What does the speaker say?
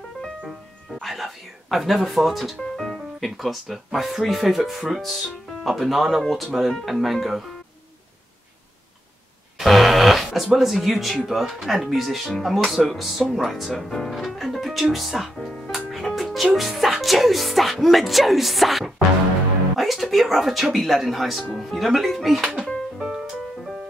I love you. I've never farted in Costa. My three favourite fruits are banana, watermelon and mango. As well as a YouTuber and musician, I'm also a songwriter and a producer. And a producer! Juicer! Medusa! I used to be a rather chubby lad in high school. You don't believe me?